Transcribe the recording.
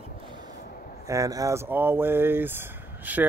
And as always, share.